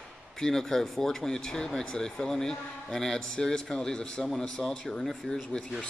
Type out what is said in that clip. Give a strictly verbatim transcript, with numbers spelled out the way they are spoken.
Penal Code four twenty-two makes it a felony and adds serious penalties if someone assaults you or interferes with your